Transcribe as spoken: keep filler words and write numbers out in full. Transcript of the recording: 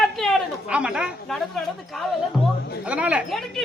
ஆடணும். ஆமாண்டா. நடந்து நடந்து காலெல்லாம் நோவுது. அதனால எனக்கு.